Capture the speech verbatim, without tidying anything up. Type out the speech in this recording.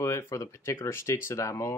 Foot for the particular stitch that I'm on.